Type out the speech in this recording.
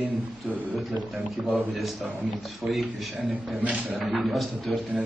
Én ötlettem ki valahogy ezt, amit folyik, és ennek meg kellene írni azt a történetet,